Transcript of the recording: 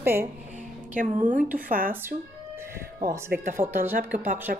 Pé, que é muito fácil. Ó, você vê que tá faltando já, porque o Paco já